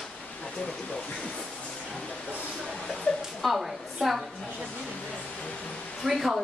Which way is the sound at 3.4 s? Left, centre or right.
Centre.